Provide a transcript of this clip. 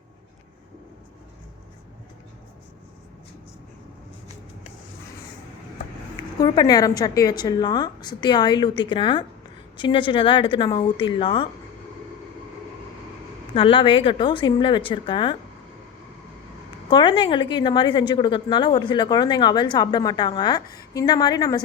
குழிப்பணியாரம் சட்டி வச்சிடலாம். சுற்றி ஆயில் ஊற்றிக்கிறேன். சின்ன சின்னதாக எடுத்து நம்ம ஊற்றிடலாம். நல்லா வேகட்டும். சிம்மில் வச்சுருக்கேன். குழந்தைங்களுக்கு இந்த மாதிரி செஞ்சு கொடுக்கறதுனால ஒரு சில குழந்தைங்க அவல் சாப்பிட மாட்டாங்க. இந்த மாதிரி நம்ம.